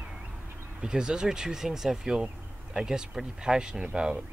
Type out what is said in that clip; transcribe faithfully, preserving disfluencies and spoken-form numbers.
Because those are two things I feel, I guess, pretty passionate about.